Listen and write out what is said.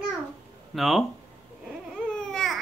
No. No? No.